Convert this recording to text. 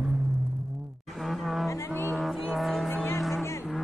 Anani, sí, genial, genial.